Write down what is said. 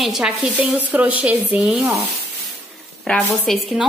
Gente, aqui tem os crochêzinhos, ó. Pra vocês que não